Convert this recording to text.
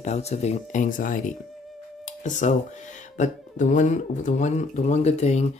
Bouts of anxiety. So, but the one good thing.